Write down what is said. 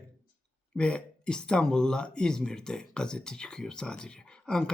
Ve İstanbul'la İzmir'de gazete çıkıyor sadece. Ankara.